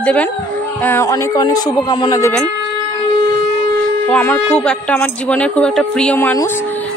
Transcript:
দেবেন, অনেক অনেক শুভকামনা দেবেন। ও আমার খুব একটা, আমার জীবনের খুব একটা প্রিয় মানুষ।